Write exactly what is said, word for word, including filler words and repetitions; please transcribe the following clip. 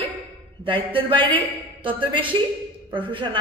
দায়িত্বের বাইরে তত বেশি প্রশংসা।